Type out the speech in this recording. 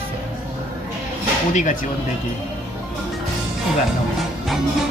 4D가 지원되길. 왜 안 나오지?